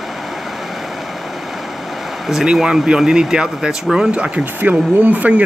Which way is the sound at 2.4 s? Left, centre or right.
Centre.